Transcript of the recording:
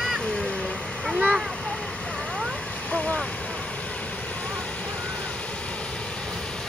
Na.